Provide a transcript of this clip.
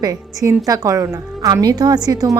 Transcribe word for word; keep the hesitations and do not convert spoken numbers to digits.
চিন্তা করো না, আমি তো আছি তোমার।